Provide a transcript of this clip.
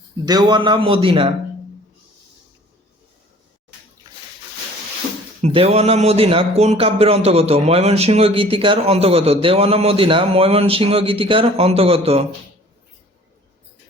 দেওয়ানা মদিনা। দেওয়ানা মদিনা কোন কাব্যের অন্তর্গত? ময়মনসিংহ গীতিকার অন্তর্গত। দেওয়ানা মদিনা ময়মনসিংহ গীতিকার অন্তর্গত।